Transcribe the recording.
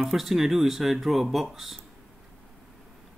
First thing I do is I draw a box.